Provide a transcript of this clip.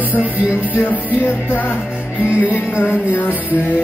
A ciencia cierta que me engañaste.